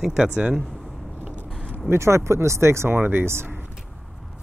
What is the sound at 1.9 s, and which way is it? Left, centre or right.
Speech, right.